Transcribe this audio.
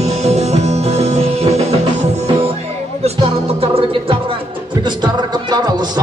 Me gusta tocar guitarra, me gusta cantar.